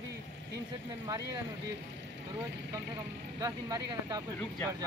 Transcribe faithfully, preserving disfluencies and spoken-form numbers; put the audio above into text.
भी तीन सेट में मारिएगा ना डिप्स, तो रोज कम से कम दस दिन मारिएगा ना तो आपको डिप्स बढ़ जाए।